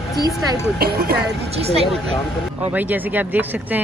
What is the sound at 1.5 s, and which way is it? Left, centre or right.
Speech, right.